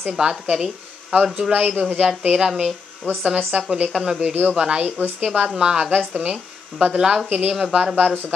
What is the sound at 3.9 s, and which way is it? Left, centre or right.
Speech, centre.